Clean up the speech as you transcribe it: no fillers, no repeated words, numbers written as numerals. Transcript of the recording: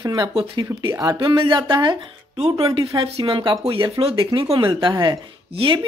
में आपको 350 RPM मिल जाता है। 225 cm का आपको एयर फ्लो देखने को मिलता है। ये भी।